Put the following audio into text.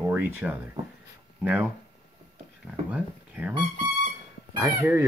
Or each other. No? She's like, what? Camera? I hear you.